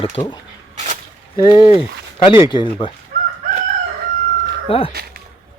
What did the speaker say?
എടുത്തു. ഏയ്, കലിയൊക്കെ ഇപ്പം. ആ.